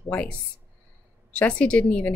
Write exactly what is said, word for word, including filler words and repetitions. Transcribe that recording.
Twice. Jesse didn't even